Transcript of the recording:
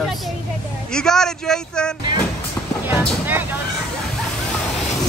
Right there, he's right there. You got it, Jathan. Yeah, there he goes.